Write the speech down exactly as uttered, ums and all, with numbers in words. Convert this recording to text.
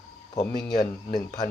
ผมมีเงินหนึ่งพัน